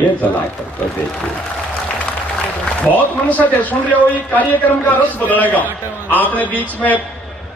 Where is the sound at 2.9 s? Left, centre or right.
Left.